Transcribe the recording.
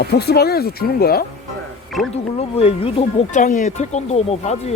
아, 폭스바겐에서 주는 거야? 권투 글러브에 유도 복장에 태권도 뭐 바지.